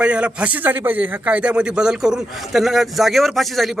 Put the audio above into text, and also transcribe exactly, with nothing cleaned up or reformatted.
पाहिजे, ह्याला फाशी झाली पाहिजे. ह्या कायद्यामध्ये बदल करून त्यांना जागेवर फाशी झाली.